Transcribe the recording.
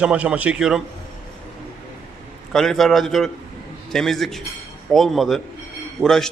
Aşama aşama çekiyorum. Kalorifer radyatör temizlik olmadı. Uğraştım.